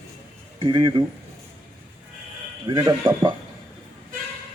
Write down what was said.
తెలియదు, వినడం తప్ప.